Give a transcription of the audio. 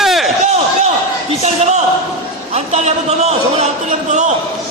뼈! 뒷다리 잡아! 안다리 한번 더 넣어! 정원아, 안다리 한번 더 넣어!